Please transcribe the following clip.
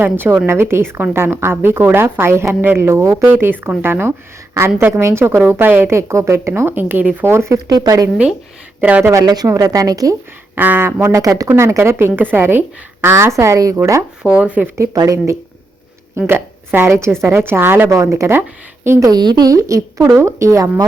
అంచు ఉన్నవి తీసుకుంటాను. అవి కూడా 500 లోపే తీసుకుంటాను. అంతకు మించి ఒక రూపాయి అయితే ఎక్కువ పెట్టను. ఇంక ఇది 450 పడింది. తర్వాత వరలక్ష్మి వ్రతానికి మొన్న కట్టుకున్నాను కదా పింక్ శారీ, ఆ శారీ కూడా 450 పడింది. ఇంకా శారీ చూసారా, చాలా బాగుంది కదా. ఇంకా ఇది ఇప్పుడు ఈ అమ్మ.